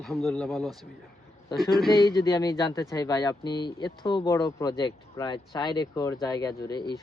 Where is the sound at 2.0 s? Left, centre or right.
Centre.